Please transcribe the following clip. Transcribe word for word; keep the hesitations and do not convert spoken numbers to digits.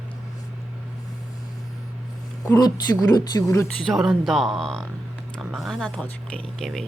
그렇지, 그렇지, 그렇지. 잘한다. 엄마가 하나 더 줄게. 이게 왜.